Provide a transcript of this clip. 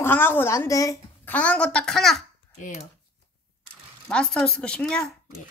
강하고 난데 강한 거 딱 하나. 예요. 마스터로 쓰고 싶냐? 예.